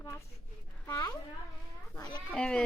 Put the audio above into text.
Arkadaşlar. Böyle Evet.